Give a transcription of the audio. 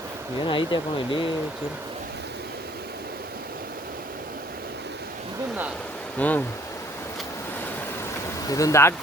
ಏನೋ ಐತೆ ಕಣೋ ಇಲ್ಲಿ ಚೂರು. ಹ್ಞೂ, ಇದೊಂದು.